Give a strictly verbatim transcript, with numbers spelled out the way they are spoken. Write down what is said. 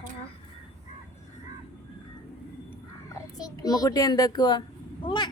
ഉമ്മക്കുട്ടി എന്തൊക്കെയാ?